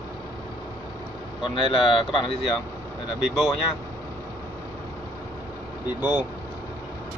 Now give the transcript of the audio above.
Còn đây là các bạn biết gì không? Đây là bịt bô nhá. Bịt bô.